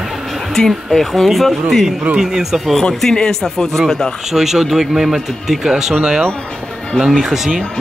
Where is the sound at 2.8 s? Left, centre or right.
Centre.